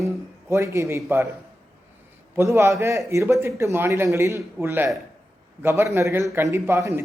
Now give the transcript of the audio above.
கோரிக்கை வைப்பார். பொதுவாக 28 மாநிலங்களில் உள்ள கவர்னர்கள் கண்டிப்பாக.